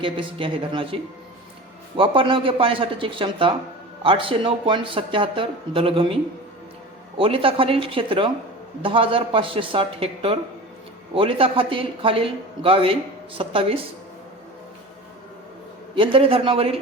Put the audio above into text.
Capacity आहे धरणाची. वापरण्यायोग्य पाणीसाठ्याची क्षमता 809.77 दलघमी. ओलिताखालील क्षेत्र 10,560 हेक्टर. ओलिताखालील गावे 27. येलदरी धरणावरील.